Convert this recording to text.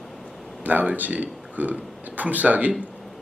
나흘치 그 품삯이.